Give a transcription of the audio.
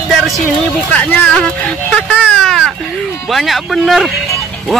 Dari sini bukanya. Banyak bener.